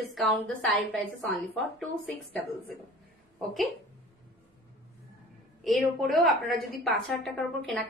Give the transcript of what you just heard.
Discount, the saree price is only for 2600. Okay, এর উপরেও আপনারা যদি 5000 টাকার উপর কেনাকাটা।